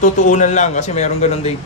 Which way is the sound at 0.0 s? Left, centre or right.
Left.